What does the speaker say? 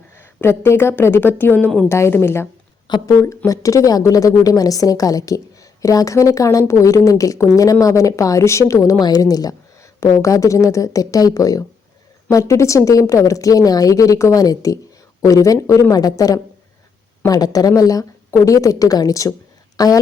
പ്രത്യേക പ്രതിപത്തിയൊന്നും ഉണ്ടായതുമില്ല. അപ്പോൾ മറ്റൊരു വ്യാകുലത കൂടി മനസ്സിനെ കലക്കി. രാഘവനെ കാണാൻ പോയിരുന്നെങ്കിൽ കുഞ്ഞനമ്മാവന് പാരുഷ്യം തോന്നുമായിരുന്നില്ല. പോകാതിരുന്നത് തെറ്റായിപ്പോയോ? മറ്റൊരു ചിന്തയും പ്രവൃത്തിയെ ന്യായീകരിക്കുവാനെത്തി. ഒരുവൻ ഒരു മടത്തരം, മടത്തരമല്ല, കൊടിയ തെറ്റ് കാണിച്ചു. അയാൾ.